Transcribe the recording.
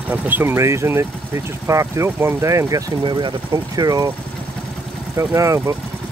And for some reason it just parked it up one day. I'm guessing where we had a puncture or don't know, but